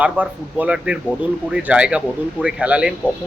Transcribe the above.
বারবার ফুটবলারদের বদল করে, জায়গা বদল করে খেলালেন, কখন।